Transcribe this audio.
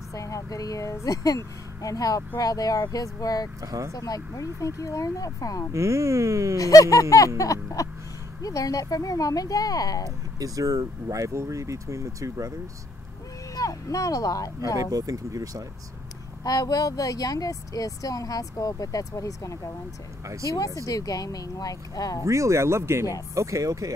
Saying how good he is and how proud they are of his work. So I'm like, where do you think you learned that from? You learned that from your mom and dad. Is there rivalry between the two brothers? No, not a lot. No. Are they both in computer science? Well, the youngest is still in high school, but that's what he's going to go into. He wants to do gaming, like... Really? I love gaming. Yes. Okay.